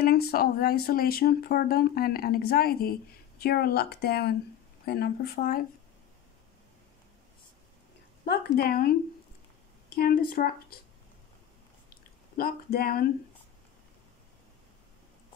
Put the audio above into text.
Feelings of isolation, boredom, and anxiety during lockdown. Point number 5. Lockdown can disrupt. Lockdown.